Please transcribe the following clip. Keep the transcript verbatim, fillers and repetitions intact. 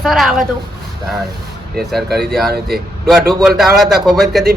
Sir આવે તો. તાણ પ્રેશર કરી દેવાનું છે. દોઢું બોલતા આવડતા ખૂબ જ કદી.